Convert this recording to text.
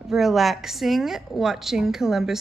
Relaxing, watching Columbus.